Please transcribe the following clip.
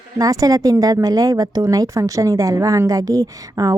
ನಾಷ್ಟ ಎಲ್ಲ ತಿಂದಾದ್ಮೇಲೆ ಇವತ್ತು ನೈಟ್ ಫಂಕ್ಷನ್ ಇದೆ ಅಲ್ವಾ, ಹಾಗಾಗಿ.